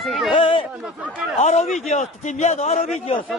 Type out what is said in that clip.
Aro vídeos, sin miedo, aro vídeos.